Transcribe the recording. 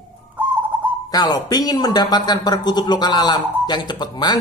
Kalau pingin mendapatkan perkutut lokal alam yang cepat.